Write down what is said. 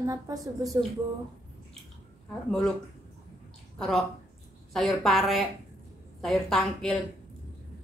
Kenapa subuh-subuh? Muluk karo sayur pare, sayur tangkil.